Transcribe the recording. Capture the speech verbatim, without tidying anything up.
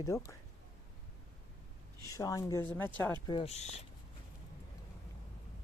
Şu an gözüme çarpıyor.